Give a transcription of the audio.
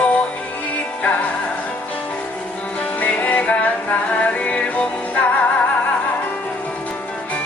있다. 내가 나를 본다.